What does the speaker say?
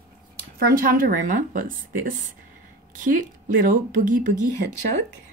From Charmed Aroma was this cute little Boogie Boogie Hedgehog.